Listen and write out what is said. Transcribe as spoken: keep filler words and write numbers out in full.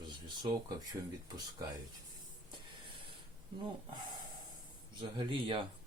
Розвісовка, в чому відпускають. Ну, взагалі я.